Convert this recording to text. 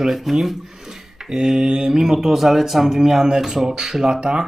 Letnim. Mimo to zalecam wymianę co 3 lata.